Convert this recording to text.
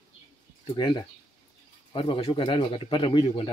Tukaenda. Watu wakashuka ndani wakatupata mwili uko ndani.